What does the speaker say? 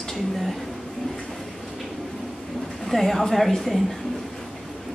Two there. They are very thin.